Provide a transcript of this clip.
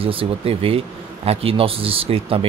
Silva TV. Aqui nossos inscritos também.